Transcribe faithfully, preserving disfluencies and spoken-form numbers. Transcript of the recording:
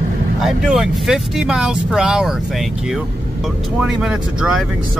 I'm doing fifty miles per hour, thank you. About twenty minutes of driving so